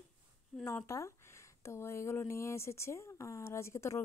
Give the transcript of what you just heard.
9টা। তো এগুলো নিয়ে এসেছে। আর আজকে তো।